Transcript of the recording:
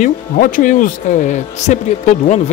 Hot Wheels, sempre, todo ano.